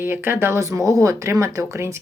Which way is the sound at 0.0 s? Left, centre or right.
Right.